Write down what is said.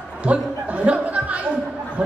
เฮ้ยตายแล้ว ทำไม ขอ